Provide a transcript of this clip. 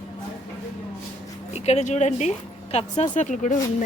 ఇక్కడ చూడండి, కప్ సాసర్లు కూడా ఉన్నాయి.